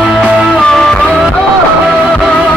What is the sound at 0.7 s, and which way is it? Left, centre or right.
Music, centre.